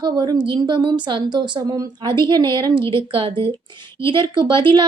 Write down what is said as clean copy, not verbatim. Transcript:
வரும் இன்பமும் சந்தோஷமும் அதிக நேரம் இருக்காது. இதற்கு பதிலாக.